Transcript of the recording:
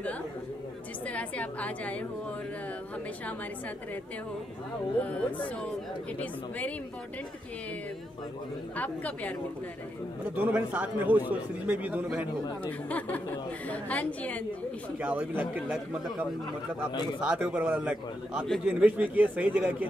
जिस तरह से आप आज आए हो और हमेशा हमारे साथ रहते हो, so it is very important कि आपका प्यार मिलता रहे। मतलब दोनों बहन साथ में हो, इस सीरीज में भी दोनों बहन हो। हाँ जी, हाँ जी। क्या वही भी लक के लक मतलब कम, मतलब आप लोगों साथ है ऊपर वाला लक। आपने जो इन्वेस्ट भी किए सही जगह किए।